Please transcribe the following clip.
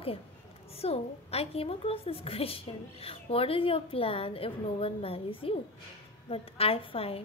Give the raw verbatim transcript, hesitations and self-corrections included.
Okay, so I came across this question, what is your plan if no one marries you? But I find